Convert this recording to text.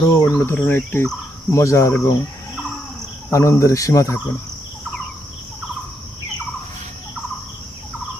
অন্য ধরনের একটি মজার এবং আনন্দের সীমা থাকবে না।